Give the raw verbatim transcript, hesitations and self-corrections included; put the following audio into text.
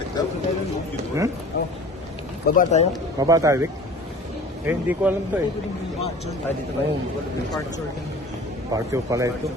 Hmm? Baba tayo? Baba tayo, Vic? Eh, hindi ko alam to eh. Ah, dito ba yun? Departure pala ito.